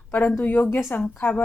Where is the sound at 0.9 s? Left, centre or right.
Left.